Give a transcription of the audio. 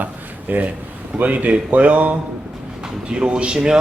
예, 구분이 되어 있고요. 뒤로 오시면.